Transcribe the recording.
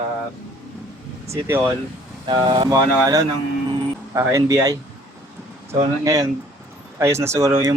City Hall, kumuha ng NBI. So ngayon, ayos na siguro yung